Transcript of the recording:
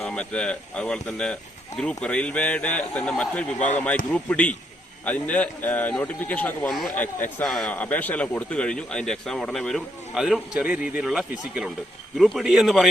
മറ്റേ അതുപോലെ തന്നെ ഗ്രൂപ്പ് റെയിൽവേയുടെ തന്നെ മറ്റൊരു വിഭാഗമായ ഗ്രൂപ്പ് ഡി, അതിന്റെ നോട്ടിഫിക്കേഷനൊക്കെ വന്നു. എക്സാം അപേക്ഷയെല്ലാം കൊടുത്തു കഴിഞ്ഞു. അതിന്റെ എക്സാം ഉടനെ വരും. അതിനും ചെറിയ രീതിയിലുള്ള ഫിസിക്കലുണ്ട്. ഗ്രൂപ്പ് ഡി എന്ന് പറയുന്നത്.